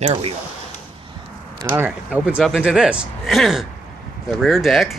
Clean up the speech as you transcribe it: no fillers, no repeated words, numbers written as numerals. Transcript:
There we go. All right, opens up into this. The rear deck.